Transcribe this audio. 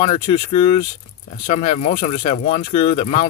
One or two screws. Most of them just have one screw that mounts.